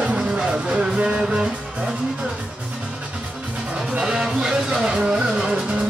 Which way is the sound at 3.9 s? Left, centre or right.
Centre.